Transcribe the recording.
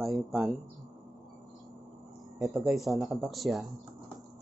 Frying pan. Ito guys, oh, nakabox siya.